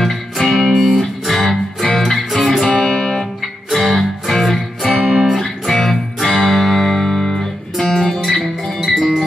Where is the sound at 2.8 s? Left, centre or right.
Centre.